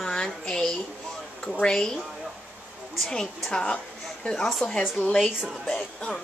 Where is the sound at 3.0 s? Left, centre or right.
Centre.